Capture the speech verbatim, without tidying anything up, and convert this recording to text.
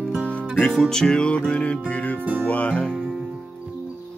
Beautiful children and beautiful wife.